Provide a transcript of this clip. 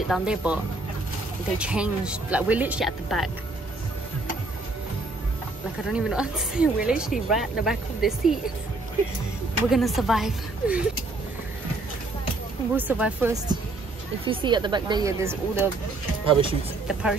Down there, but they changed. Like, we're literally at the back. Like, I don't even know how to say. We're literally right at the back of the seat. We're gonna survive. We'll survive first. If you see at the back there, yeah, there's all the parachutes. The parachutes.